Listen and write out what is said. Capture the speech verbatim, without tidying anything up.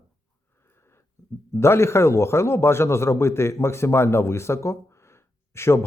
Далі high-low. High-low бажано зробити максимально високо, щоб